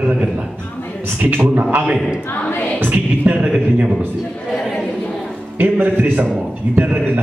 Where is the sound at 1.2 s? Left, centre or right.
Right.